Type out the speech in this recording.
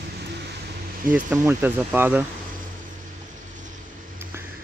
Este multă zăpadă.